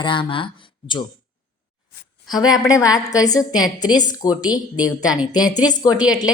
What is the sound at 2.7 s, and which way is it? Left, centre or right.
A woman's voice, centre.